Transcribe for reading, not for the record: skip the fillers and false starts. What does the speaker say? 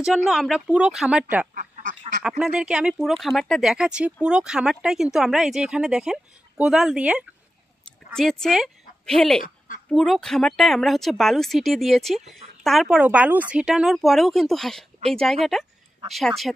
জন্য আমরা পুরো খামারটা, আপনাদেরকে আমি পুরো খামারটা দেখাচ্ছি। পুরো খামারটাই কিন্তু আমরা এই যে এখানে দেখেন কোদাল দিয়ে চেঁচে ফেলে পুরো খামারটায় আমরা হচ্ছে বালু ছিটিয়ে দিয়েছি। তারপরও বালু ছিটানোর পরেও কিন্তু এই জায়গাটা স্যাঁতস্যাঁতে।